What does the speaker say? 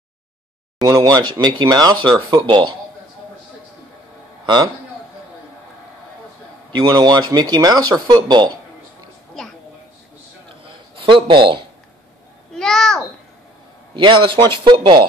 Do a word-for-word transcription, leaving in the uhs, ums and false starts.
You want to watch Mickey Mouse or football? Huh? Do you want to watch Mickey Mouse or football? Yeah. Football. No. Yeah, let's watch football.